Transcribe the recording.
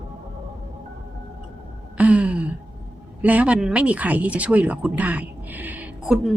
เออ แล้วมันไม่มีใครที่จะช่วยเหลือคุณได้ คุณ